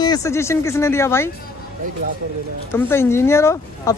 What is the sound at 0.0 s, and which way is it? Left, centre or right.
A woman's voice, centre.